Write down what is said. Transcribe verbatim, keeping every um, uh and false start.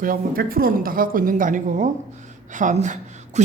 뭐 백 퍼센트는 다 갖고 있는 거 아니고 한